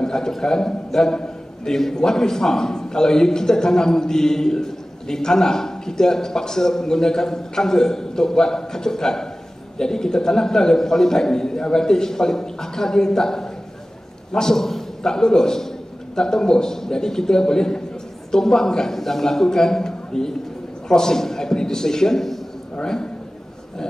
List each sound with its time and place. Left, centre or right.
0.0 s a man's voice: centre